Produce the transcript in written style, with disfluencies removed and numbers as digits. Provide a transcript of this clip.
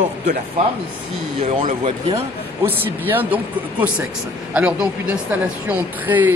De la femme, ici on le voit bien, aussi bien donc qu'au sexe. Alors donc une installation très